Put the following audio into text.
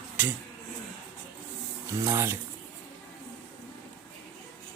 4.